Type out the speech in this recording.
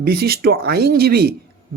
বিশিষ্ট আইনজীবী।